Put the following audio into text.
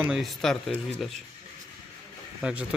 I starte już widać. Także to.